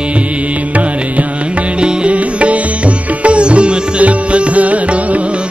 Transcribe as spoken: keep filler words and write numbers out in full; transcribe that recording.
મારે આંગણીએ ઘૂમત પધારો.